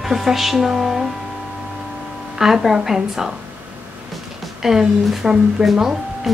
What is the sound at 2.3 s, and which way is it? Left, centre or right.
Speech, centre.